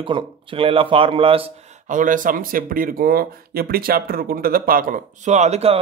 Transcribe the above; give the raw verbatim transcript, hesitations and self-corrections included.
இருக்கணும், சரிங்களா? எல்லா ஃபார்முலாஸ், அதோட சம்ஸ் எப்படி இருக்கும், எப்படி சாப்டர் இருக்குன்றதை பார்க்கணும். ஸோ அதுக்காக.